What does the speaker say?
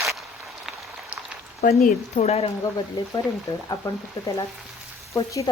पनीर थोडा रंग बदलेपर्यंत आपण फक्त त्याला क्वचित.